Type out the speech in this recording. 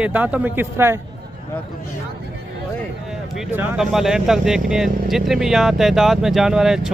दांतों में किस तरह है? वीडियो मुकम्मल एंड तक देखनी है। जितनी भी यहाँ तादाद में जानवर है।